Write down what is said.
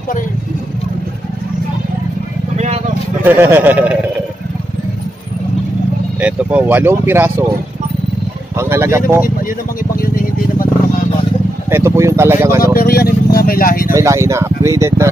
Pa rin. Ito po, 8 piraso. Ang halaga po, Yun namang ibang yun, eh, hindi naman mga ito po yung talagang ano, mga, pero yan yung mga may lahi na. May lahi na, upgraded na.